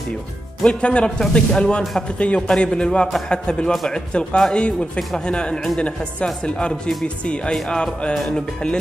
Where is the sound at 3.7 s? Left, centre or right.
Centre.